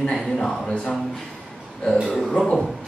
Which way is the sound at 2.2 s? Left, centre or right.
Centre.